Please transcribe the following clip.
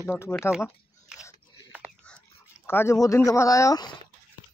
बैठा हुआ। कहा जी बहुत दिन के बाद आया।